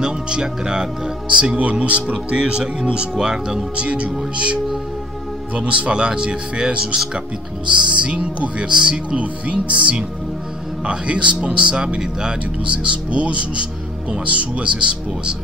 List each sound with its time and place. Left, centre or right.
0.0 s speech: right
1.9 s speech: right
2.3 s speech: right
3.7 s speech: right